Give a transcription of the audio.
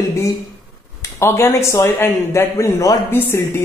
Will be organic soil and that will not be silty.